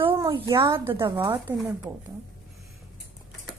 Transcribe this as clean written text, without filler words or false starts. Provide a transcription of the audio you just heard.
Тому я додавати не буду.